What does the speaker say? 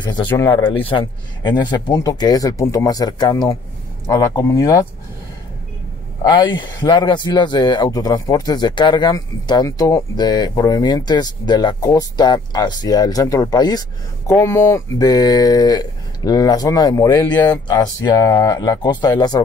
Manifestación la realizan en ese punto, que es el punto más cercano a la comunidad. Hay largas filas de autotransportes de carga, tanto de provenientes de la costa hacia el centro del país, como de la zona de Morelia hacia la costa de Lázaro.